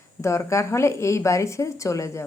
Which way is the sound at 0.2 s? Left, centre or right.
Left.